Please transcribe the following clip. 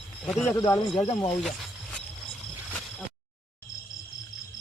ભત્રીજા, તું દાળ ઘેર જા, હું આવું જા.